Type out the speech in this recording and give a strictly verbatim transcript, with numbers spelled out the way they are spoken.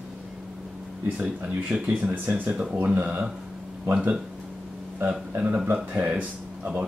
It's an unusual case in the sense that the owner wanted uh, another blood test about.